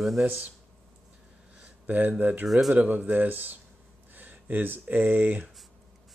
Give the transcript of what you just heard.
This, then the derivative of this is a.